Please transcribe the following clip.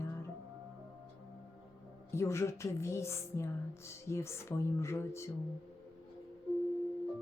I urzeczywistniać je w swoim życiu.